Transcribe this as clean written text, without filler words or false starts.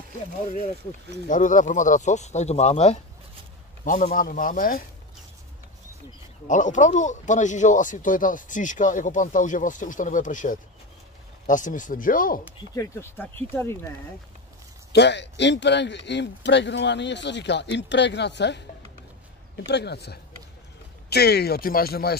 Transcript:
Já jdu teda pro matracos, tady to máme. Máme. Ale opravdu, pane Žižo, asi to je ta střížka jako pan Tau, že vlastně už to nebude pršet. Já si myslím, že jo. Určitě to stačí tady, ne? To je impregnovaný, jak se to říká? Impregnace? Impregnace. Ty jo, ty máš normálně.